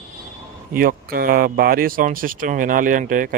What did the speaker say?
ఈ యొక్క భారీ సౌండ్ సిస్టమ్ వినాలి అంటే.